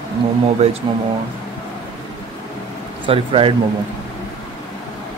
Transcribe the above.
Momo, veg momo, sorry, fried momo.